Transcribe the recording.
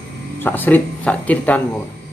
Sak srit, sak ceritan.